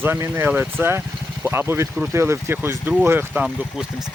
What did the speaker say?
Замінили це, або відкрутили в якихось других, там, допустимо,